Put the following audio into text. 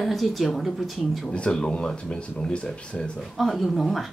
他去剪我都不清楚。这是脓啊，这边是脓，this abscess 啊。哦，有脓啊。